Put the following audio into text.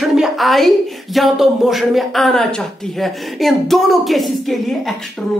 में आई या तो मोशन में आना चाहती है, इन दोनों केसेस के लिए एक्सटर्नल।